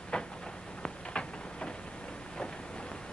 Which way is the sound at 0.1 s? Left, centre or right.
Left.